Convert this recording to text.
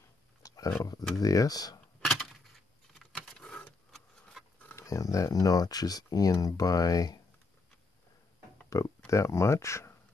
of this, and that notches in by about that much.